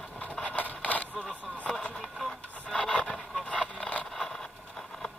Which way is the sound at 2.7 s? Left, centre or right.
Left.